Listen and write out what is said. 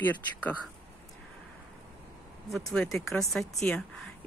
Перчиках. Вот в этой красоте.